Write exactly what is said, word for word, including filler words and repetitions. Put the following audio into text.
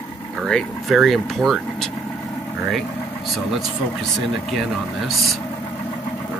All right, very important. All right, so let's focus in again on this. All